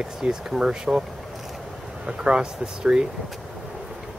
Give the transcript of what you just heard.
Mixed-use commercial across the street.